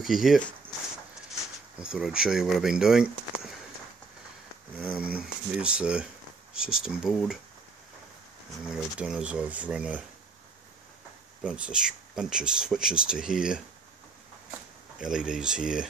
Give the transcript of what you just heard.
Here. I thought I'd show you what I've been doing. There's the system board, and what I've done is I've run a bunch of switches to here, LEDs here.